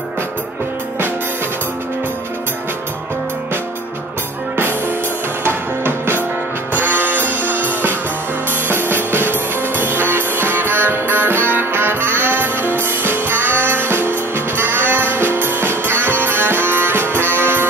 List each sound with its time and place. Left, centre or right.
4.6 s music: right
8.6 s music: right